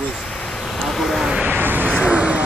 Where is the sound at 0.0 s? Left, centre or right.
Centre.